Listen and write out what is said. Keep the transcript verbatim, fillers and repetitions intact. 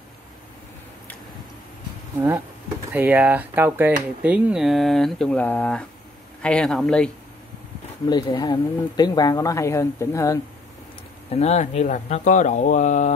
Đó. Thì uh, karaoke thì tiếng uh, nói chung là hay hơn thằng âm ly. Âm ly thì tiếng vang của nó hay hơn, chỉnh hơn. Thì nó như là nó có độ.